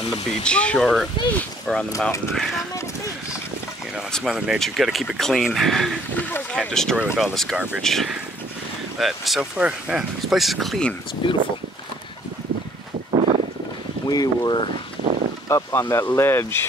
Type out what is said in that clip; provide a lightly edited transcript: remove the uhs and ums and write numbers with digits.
On the beach shore or on the mountain. You know, it's Mother Nature. You gotta keep it clean. Can't destroy with all this garbage. But so far, yeah, this place is clean. It's beautiful. We were up on that ledge.